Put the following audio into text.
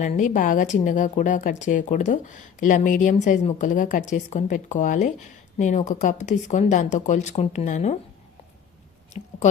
బాగా చిన్నగా కూడా కట్ చేయకూడదు. ఇలా మీడియం సైజ్ ముక్కలుగా కట్ చేసుకొని పెట్టుకోవాలి. నేను ఒక కప్పు తీసుకొని దాంతో కొలుచుకుంటున్నాను.